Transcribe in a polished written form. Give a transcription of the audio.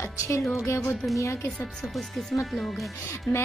अच्छे लोग हैं वो दुनिया के सबसे खुशकिस्मत लोग हैं। मैं।